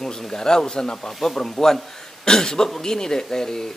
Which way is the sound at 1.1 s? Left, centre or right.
Centre.